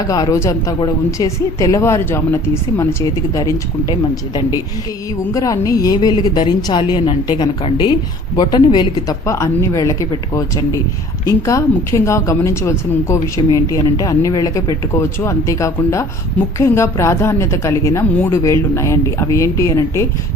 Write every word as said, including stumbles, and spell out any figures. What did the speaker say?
ఆ రోజంతా కూడా ఉంచేసి తెల్లవారుజామున తీసి మన చేతికి ధరించుకుంటే మంచిదండి. ఇంకా ఈ ఉంగరాన్ని ఏ వేలికి ధరించాలి అని అంటే కనుకండి, బొటన వేలికి తప్ప అన్ని వేళ్ళకి పెట్టుకోవచ్చండి. ఇంకా ముఖ్యంగా గమనించవలసిన ఇంకో విషయం ఏంటి అని అంటే అన్ని వేళ్ళకే పెట్టుకోవచ్చు. అంతేకాకుండా ముఖ్యంగా ప్రాధాన్యత కలిగిన మూడు వేళ్ళు ఉన్నాయండి. అవి ఏంటి అని అంటే